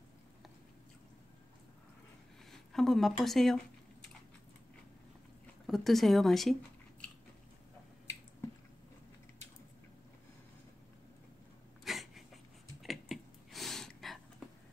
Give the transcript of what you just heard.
한번 맛보세요. 어떠세요, 맛이?